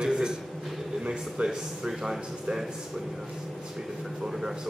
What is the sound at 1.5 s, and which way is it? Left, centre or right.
A man's voice, centre.